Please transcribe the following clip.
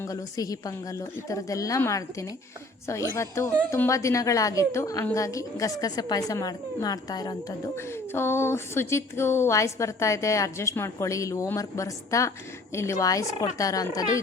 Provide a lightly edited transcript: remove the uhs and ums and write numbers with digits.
ಪೊಂಗಲು, ಸಿಹಿ ಪೊಂಗಲು ಈ ಥರದ್ದೆಲ್ಲ ಮಾಡ್ತೀನಿ. ಸೊ ಇವತ್ತು ತುಂಬ ದಿನಗಳಾಗಿತ್ತು, ಹಂಗಾಗಿ ಗಸಗಸೆ ಪಾಯಸ ಮಾಡ್ತಾ ಇರೋವಂಥದ್ದು. ಸೊ ಸುಜಿತ್ಗೂ ವಾಯ್ಸ್ ಬರ್ತಾ ಇದೆ, ಅಡ್ಜಸ್ಟ್ ಮಾಡ್ಕೊಳ್ಳಿ. ಇಲ್ಲಿ ಹೋಮ್ವರ್ಕ್ ಬರೆಸ್ತಾ ಇಲ್ಲಿ ವಾಯ್ಸ್ ಕೊಡ್ತಾ ಇರೋವಂಥದ್ದು.